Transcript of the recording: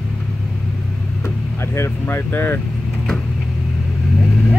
I'd hit it from right there.